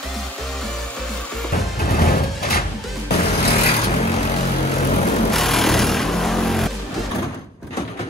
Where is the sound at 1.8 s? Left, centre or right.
Left.